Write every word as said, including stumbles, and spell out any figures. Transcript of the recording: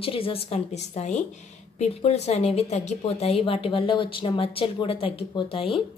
Results కనిపిస్తాయి. Pimples అనేవి తగ్గిపోతాయి, వాటి వల్ల వచ్చిన మచ్చలు కూడా తగ్గిపోతాయి.